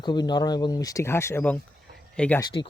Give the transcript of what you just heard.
খুবই নরম এবং মিষ্টি ঘাস এবং এই ঘাসটি।